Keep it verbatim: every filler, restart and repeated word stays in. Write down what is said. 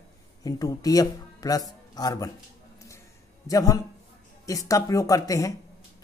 into T F plus R one. जब हम इसका प्रयोग करते हैं।